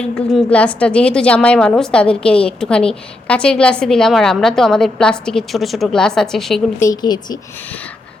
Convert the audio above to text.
গ্লাসটা যেহেতু জামাই মানুষ, তাদেরকে একটুখানি কাচের গ্লাসে দিলাম, আর আমরা তো আমাদের প্লাস্টিকের ছোটো ছোটো গ্লাস আছে সেগুলোতেই খেয়েছি।